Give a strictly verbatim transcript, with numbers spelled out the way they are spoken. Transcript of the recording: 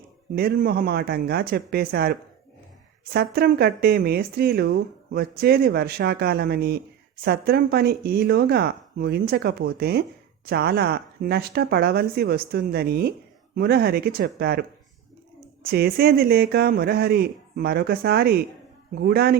నిర్మొహమాటంగా చెప్పేశారు. సత్రం కట్టే మేస్త్రీలు వచ్చేది వర్షాకాలమని, సత్రం పని ఈలోగా ముగించకపోతే చాలా నష్టపడవలసి వస్తుందని మురహరికి చెప్పారు. చేసేది లేక మురహరి మరొకసారి గూడానికి.